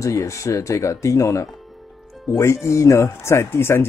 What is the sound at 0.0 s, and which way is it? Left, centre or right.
Speech, left.